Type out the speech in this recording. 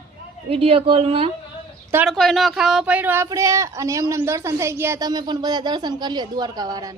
Video કોલમાં. તડકોય ન ખાવો પડ્યો આપણે અને એમને એમ દર્શન થઈ ગયા. તમે પણ બધા દર્શન કરી લ્યો દ્વારકા વાળાના.